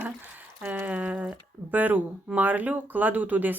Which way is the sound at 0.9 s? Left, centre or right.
Right.